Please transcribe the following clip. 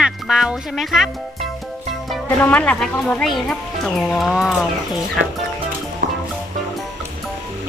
หนักเบาใช่ไหมครับ อัตโนมัติแหละไฟความร้อนได้เองครับ โอ้ โอเคครับ